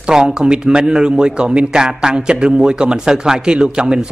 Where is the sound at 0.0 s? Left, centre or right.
Centre.